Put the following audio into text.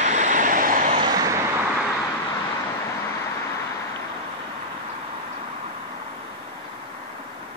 (no speech)